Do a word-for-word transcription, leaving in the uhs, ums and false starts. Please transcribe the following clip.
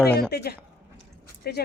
Teja Teja.